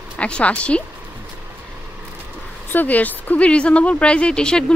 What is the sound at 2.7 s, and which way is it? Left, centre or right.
Speech, left.